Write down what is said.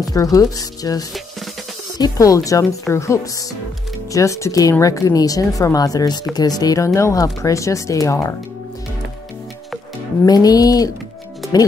Through hoops, just people jump through hoops just to gain recognition from others because they don't know how precious they are. Many, many.